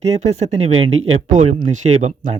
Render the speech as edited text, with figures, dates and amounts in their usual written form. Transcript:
വിദ്യാഭ്യാസത്തിന് വേണ്ടി എപ്പോഴും നിക്ഷേപം.